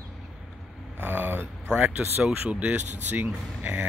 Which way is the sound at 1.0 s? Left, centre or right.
Right.